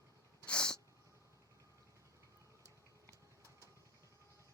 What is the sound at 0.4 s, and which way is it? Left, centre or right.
Sneeze, centre.